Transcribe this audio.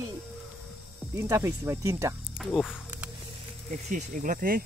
তিনটা পেয়েছি ভাই, তিনটা। উফ, দেখছিস এগুলাতে।